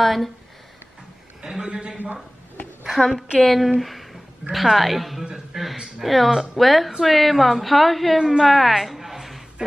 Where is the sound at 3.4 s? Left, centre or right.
Centre.